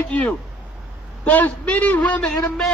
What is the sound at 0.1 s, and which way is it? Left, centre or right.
A man's voice, centre.